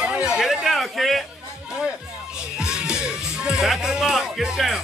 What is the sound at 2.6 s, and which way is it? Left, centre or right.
Speech, centre.